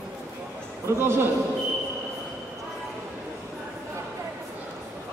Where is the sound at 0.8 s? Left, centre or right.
Right.